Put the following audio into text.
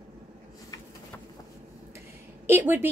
It would be